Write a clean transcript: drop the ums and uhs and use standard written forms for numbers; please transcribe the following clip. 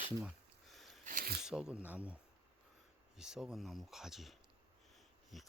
심한 이 썩은 나무, 이 썩은 나무 가지, 이.